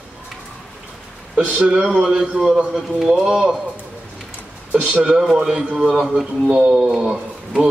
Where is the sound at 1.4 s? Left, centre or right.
Right.